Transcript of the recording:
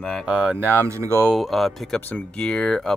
Now I'm just gonna go pick up some gear up.